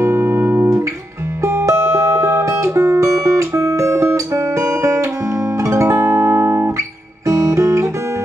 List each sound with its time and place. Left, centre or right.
0.0 s music: right
7.2 s guitar: right